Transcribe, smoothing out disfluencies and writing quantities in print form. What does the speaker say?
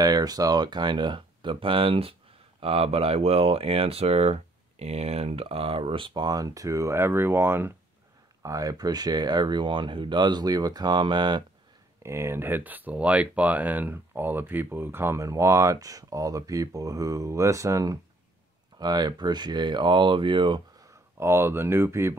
Or so. It kind of depends. But I will answer and respond to everyone. I appreciate everyone who does leave a comment and hits the like button, all the people who come and watch, all the people who listen. I appreciate all of you, all of the new people.